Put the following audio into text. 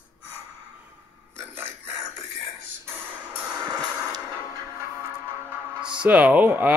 The nightmare begins. So,